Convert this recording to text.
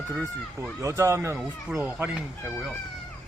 들을 수 있고 여자면 50% 할인 되고요.